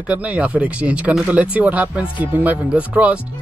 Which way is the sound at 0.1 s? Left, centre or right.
Right.